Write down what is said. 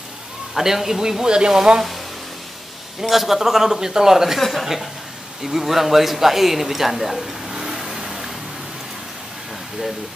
Ada yang ibu-ibu tadi yang ngomong, ini nggak suka telur karena udah punya telur katanya. Ibu-ibu orang Bali suka ini bercanda. Nah, kita lihat dulu.